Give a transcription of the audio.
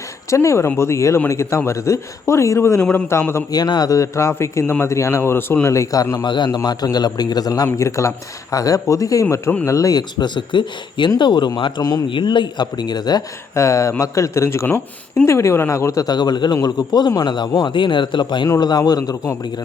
சென்னை வரும்போது 7 மணிக்கு தான் வருது. ஒரு 20 நிமிடம் தாமதம். ஏன்னா அது டிராஃபிக் இந்த மாதிரியான ஒரு சூழ்நிலை காரணமாக அந்த மாற்றங்கள் அப்படிங்கிறதெல்லாம் இருக்கலாம். ஆக பொதிகை மற்றும் நெல்லை எக்ஸ்பிரஸுக்கு எந்த ஒரு மாற்றமும் இல்லை அப்படிங்கிறத மக்கள் தெரிஞ்சுக்கணும். இந்த வீடியோவில் நான் கொடுத்த தகவல்கள் உங்களுக்கு போதுமானதாகவும் அதே நேரத்தில் பயனுள்ளதாகவும் இருந்திருக்கும் அப்படிங்கிற.